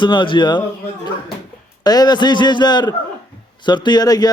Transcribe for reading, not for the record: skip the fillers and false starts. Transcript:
Hacı ya. Evet sayın seyirciler. Sırtı yere gel.